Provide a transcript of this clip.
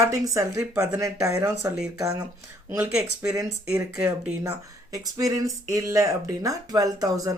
Starting salary 18,000 சொல்லியிருக்காங்க, உங்களுக்கு experience இருக்குது அப்படின்னா. எக்ஸ்பீரியன்ஸ் இல்லை அப்படின்னா 12,000.